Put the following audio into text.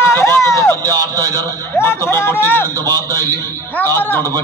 ಪಂದ್ಯ ಆಡ್ತಾ ಇದ್ದಾರೆ. ಮತ್ತೊಮ್ಮೆ ಮುಟ್ಟಿದಂತ ವಾದ ಇಲ್ಲಿ ಕಾದ್ ನೋಡಬೇಕು.